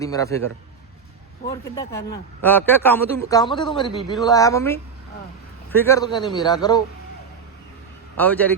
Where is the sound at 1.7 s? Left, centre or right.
Centre.